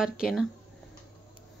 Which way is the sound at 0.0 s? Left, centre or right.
Centre.